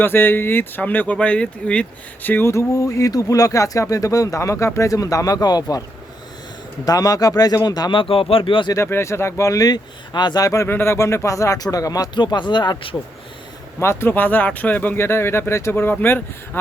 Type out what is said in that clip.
এই ঈদ সামনে কোরবানি ঈদ, সেই ঈদ উপলক্ষে আজকে আপনি দেবেন ধামাকা প্রাইস এবং ধামাকা অফার, ধামাকা প্রাইস এবং ধামাকা অফার। ভিউয়ার্স, এটা প্রাইসটা রাখবো অনলি, আর জায়পান ব্র্যান্ডটা রাখবো আপনি 5800 টাকা, মাত্র 5800, মাত্র 5800। এবং এটা প্রাইসটা পড়বে আপনার।